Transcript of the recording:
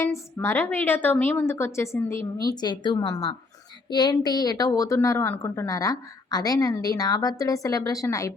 Friends, మరో వీడియోతో మీ ముందుకు వచ్చేసింది మీ చేతు మమ్మ. ఏంటి ఎటో పోతున్నారు అనుకుంటున్నారా? అదేనండి, నా బర్త్డే సెలబ్రేషన్.